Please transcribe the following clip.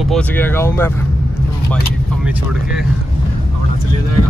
पहुंच गया गांव में, भाई मम्मी छोड़ के अपना चले जाएगा।